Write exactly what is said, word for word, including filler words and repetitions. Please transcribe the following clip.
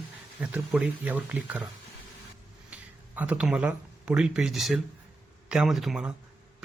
नाहीतर पुढे यावर क्लिक करा. आता तुम्हाला पुढील पेज दिसेल. त्यामध्ये तुम्हाला.